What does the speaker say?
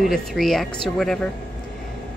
To 3x or whatever.